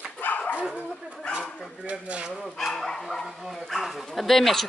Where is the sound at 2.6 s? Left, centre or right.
Centre.